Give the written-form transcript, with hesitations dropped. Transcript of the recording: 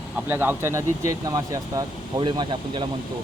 आपल्या गावच्या नदीत जे आहेत ना मासे असतात, खवळे मासे आपण ज्याला म्हणतो.